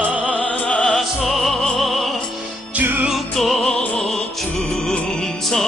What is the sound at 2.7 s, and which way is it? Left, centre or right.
Music, right.